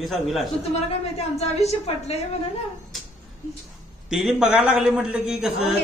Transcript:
मग तुम्हाला काय माहिती आमचं आयुष्य पडलंय म्हणा ना. तिने बघायला लागले म्हटलं की कसं.